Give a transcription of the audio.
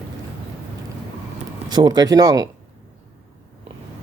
สูตรกับพี่น้อง